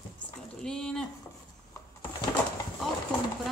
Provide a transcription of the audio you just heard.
Scatoline. Ho comprato.